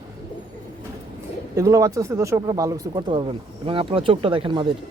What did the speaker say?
এগুলো বাচ্চা দর্শক আপনারা ভালো কিছু করতে পারবেন। এবং আপনারা চোখটা দেখেন মাদির।